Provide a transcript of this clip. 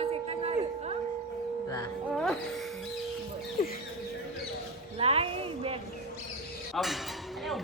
વાહ. લાઈ બેગ.